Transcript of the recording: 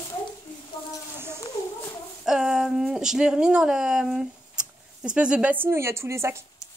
Je l'ai remis dans l'espèce de bassine où il y a tous les sacs.